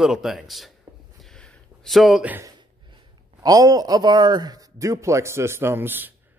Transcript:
Little things. So all of our duplex systems